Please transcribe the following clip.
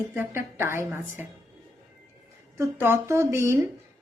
কিন্তু একটা টাইম আছে। তো ততদিন।